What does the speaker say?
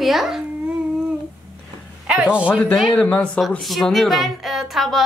Ya. Evet, Tamam, hadi deneyelim, ben sabırsızlanıyorum. Şimdi ben tabağı.